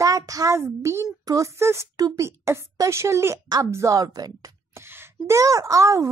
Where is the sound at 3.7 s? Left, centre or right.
Right.